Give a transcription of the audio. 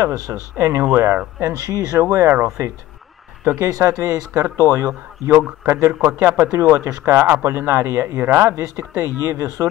Services anywhere, and she is aware of it. Tokiais atvejais kartoju, jog kad ir kokia patriotiška Apolinarija yra, vis tik tai ji visur.